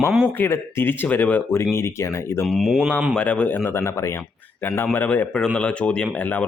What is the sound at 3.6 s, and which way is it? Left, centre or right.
Speech, left.